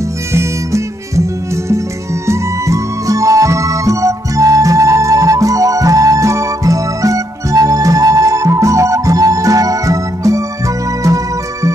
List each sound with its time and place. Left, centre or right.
0.3 s music: right
2.2 s music: right